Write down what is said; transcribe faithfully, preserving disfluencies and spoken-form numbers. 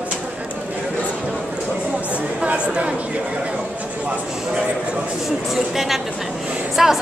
あるみたいなんですけど、もうスーパースターに日本では絶対なってない。そう。